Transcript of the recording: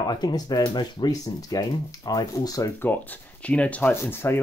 I think this is their most recent game. I've also got Genotype and Cellular.